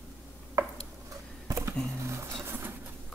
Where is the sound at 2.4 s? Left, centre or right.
Right.